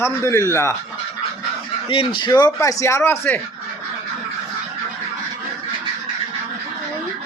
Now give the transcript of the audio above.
আলহামদুলিল্লাহ, 300 পাইছি, আরো আছে।